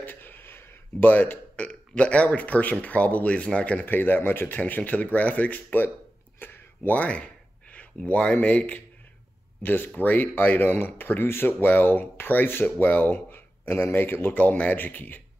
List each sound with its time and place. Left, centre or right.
0.0 s a sound: left
1.1 s speech: left
3.8 s speech: left
6.4 s a sound: left
7.0 s speech: left
14.4 s speech: left